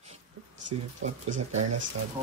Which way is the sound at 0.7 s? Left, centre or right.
Right.